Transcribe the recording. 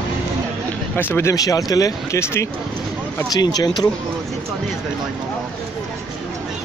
Hai să vedem și altele chestii. Aici în centru.